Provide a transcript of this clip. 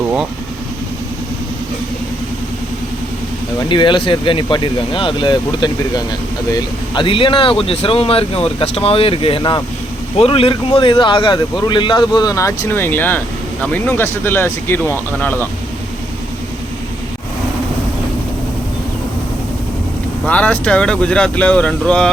அது வண்டி வேலை செய்கிறதுக்காக நிப்பாட்டியிருக்காங்க, அதில் கொடுத்து அனுப்பியிருக்காங்க. அது இல்லைன்னா கொஞ்சம் சிரமமாக இருக்குங்க, ஒரு கஷ்டமாகவே இருக்குது. ஏன்னா பொருள் இருக்கும்போது எதுவும் ஆகாது, பொருள் இல்லாத போது ஒன்று ஆச்சுன்னு வைங்களேன், நம்ம இன்னும் கஷ்டத்தில் சிக்கிடுவோம். அதனால தான் மகாராஷ்டிரா விட குஜராத்தில் ஒரு 2 ரூபா.